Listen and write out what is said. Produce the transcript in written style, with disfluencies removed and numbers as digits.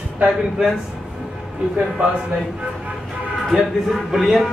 Type inference you can pass like here this is boolean.